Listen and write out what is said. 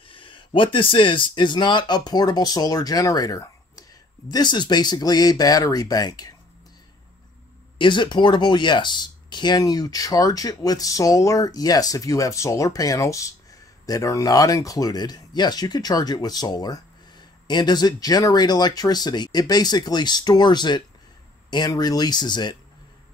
What this is, is not a portable solar generator. This is basically a battery bank. Is it portable? Yes. Can you charge it with solar? Yes, if you have solar panels that are not included. Yes, you could charge it with solar. And does it generate electricity? It basically stores it and releases it.